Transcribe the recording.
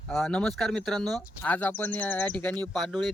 नमस्कार मित्रांनो, आज आपण या ठिकाणी पाडोळे.